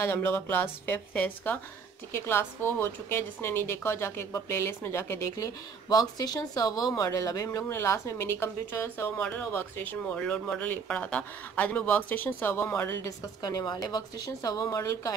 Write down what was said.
आज हम लोग का क्लास फिफ्थ है इसका, ठीक है। क्लास 4 हो चुके हैं, जिसने नहीं देखा हो जाके एक बार प्लेलिस्ट में जाके देख ली। Work station server model, अभी हम लोग ने लास्ट में mini computer server model और work station load model पढ़ा था। आज मैं work station server model discuss करने वाले। Work station server model का।